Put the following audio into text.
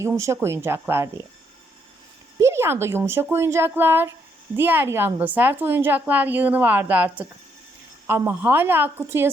Yumuşak oyuncaklar diye. Bir yanda yumuşak oyuncaklar, diğer yanda sert oyuncaklar yığını vardı artık. Ama hala kutuya